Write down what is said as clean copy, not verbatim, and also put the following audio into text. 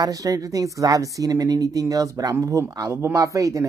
Of Stranger Things because I haven't seen him in anything else. But I'm gonna put my faith in